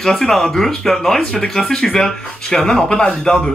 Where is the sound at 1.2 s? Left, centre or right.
Left.